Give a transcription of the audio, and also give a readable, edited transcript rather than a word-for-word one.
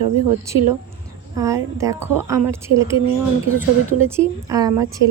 সবই হচ্ছিল। আর দেখো আমার ছেলেকে নিয়েও আমি কিছু ছবি তুলেছি, আর আমার ছেলে।